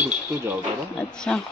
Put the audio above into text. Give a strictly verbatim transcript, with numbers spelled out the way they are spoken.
रुक तो जाओ जरा। अच्छा।